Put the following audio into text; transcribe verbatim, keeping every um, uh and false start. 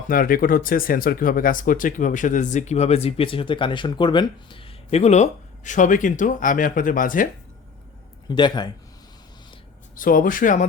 আপনার রেকর্ড হচ্ছে, সেন্সর কীভাবে কাজ করছে, কীভাবে সাথে কীভাবে জিপিএসের সাথে কানেকশন করবেন, এগুলো সবই কিন্তু আমি আপনাদের মাঝে দেখাই। সো অবশ্যই আমাদের।